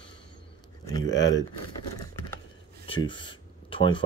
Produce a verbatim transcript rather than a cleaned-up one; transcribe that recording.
And you add it to twenty-five.